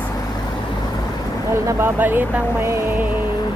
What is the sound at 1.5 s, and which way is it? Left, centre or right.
Speech, right.